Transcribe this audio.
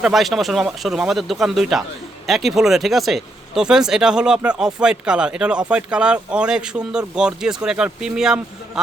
22 নম্বর showroom, আমাদের দোকান দুইটা একই ফ্লোরে, ঠিক আছে? তো ফ্রেন্ডস, এটা হলো আপনার off white colour, এটা হলো off white colour, অনেক সুন্দর গর্জিয়াস করে একটা প্রিমিয়াম।